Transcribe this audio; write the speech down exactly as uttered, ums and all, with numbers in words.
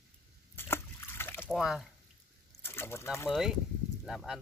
Đã qua và một năm mới làm ăn.